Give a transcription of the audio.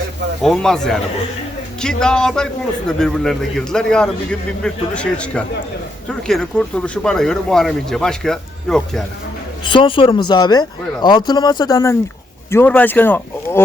Olmaz yani bu. Ki daha aday konusunda birbirlerine girdiler. Yarın bir gün bin bir türlü şey çıkar. Türkiye'nin kurtuluşu bana göre Muharrem İnce. Başka yok yani. Son sorumuz abi. Buyur abi. Altılı Masa'dan Cumhurbaşkanı.